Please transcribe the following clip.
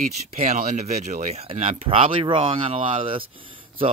Each panel individually, and I'm probably wrong on a lot of this. So.